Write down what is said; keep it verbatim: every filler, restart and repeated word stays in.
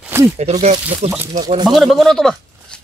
Ito ruga, bakos, makuha lang. Bangon na, bangon na to ba?